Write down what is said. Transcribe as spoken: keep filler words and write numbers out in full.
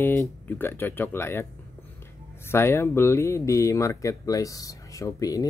Juga cocok layak. Saya beli di marketplace Shopee ini.